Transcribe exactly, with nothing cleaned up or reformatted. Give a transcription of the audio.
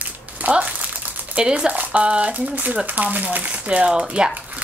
Oh, it is, uh, I think this is a common one still. Yeah.